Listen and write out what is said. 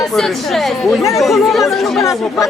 У мене поломано.